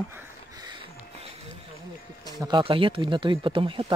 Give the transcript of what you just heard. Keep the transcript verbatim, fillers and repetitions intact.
Nakakahiya, tuwid na tuwid pa tumayat.